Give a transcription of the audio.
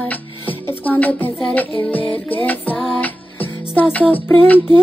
Es cuando pensaré en regresar. Está sorprendente.